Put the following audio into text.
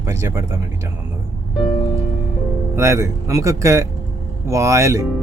പരിചയപ്പെടുത്താൻ വേണ്ടിയിട്ടാണ് വന്നത്. അതായത് നമുക്കൊക്കെ വായൽ